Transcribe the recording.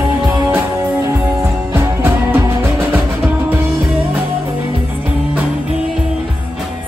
California, rest in peace.